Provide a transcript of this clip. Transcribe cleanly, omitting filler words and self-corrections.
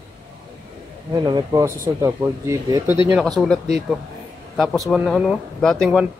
Ayun, may processor to, 4 GB. Ito din yung nakasulat dito. Tapos one, ano, dating 1.